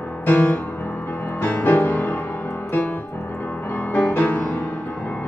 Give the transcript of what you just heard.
(no speech)